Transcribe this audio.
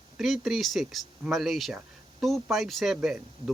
336, Malaysia. 257,